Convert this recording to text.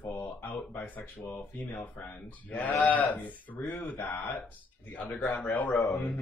Out bisexual female friend who really helped me through that. The Underground Railroad.